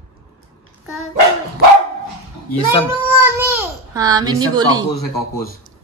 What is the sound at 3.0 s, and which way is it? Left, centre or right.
A woman's voice, centre.